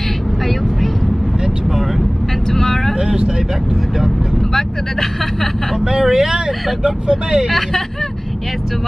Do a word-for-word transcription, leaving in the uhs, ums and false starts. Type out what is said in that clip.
Are you free? And tomorrow. And tomorrow? Thursday, back to the doctor. Back to the doctor. For Marianne, but not for me. Yes, tomorrow.